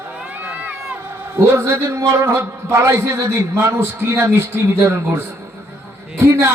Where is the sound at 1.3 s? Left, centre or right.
Right.